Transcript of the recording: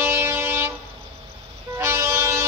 (no speech)